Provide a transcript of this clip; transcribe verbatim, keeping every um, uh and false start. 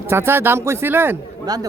চাচা, দাম কইছিলেন? দাম।